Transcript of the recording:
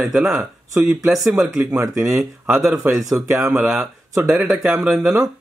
ಆಯ್ತಲ್ಲ. ಸೊ ಈ plus symbol click ಮಾಡ್ತೀನಿ, other files, camera. So ಡೈರೆಕ್ಟಾಗಿ ಕ್ಯಾಮ್ರಾಯಿಂದನೂ.